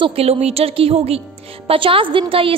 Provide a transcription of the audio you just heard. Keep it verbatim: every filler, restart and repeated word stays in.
Kilometre की होगी। पचास दिन का ये।